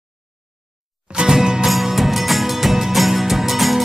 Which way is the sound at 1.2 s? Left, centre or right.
Centre.